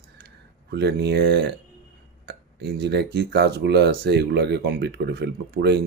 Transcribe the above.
খুলে নিয়ে ইঞ্জিনের কী কাজগুলো আছে এগুলো আগে কমপ্লিট করে ফেলবো। পুরো।